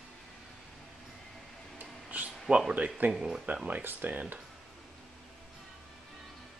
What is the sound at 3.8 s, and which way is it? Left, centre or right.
Speech, right.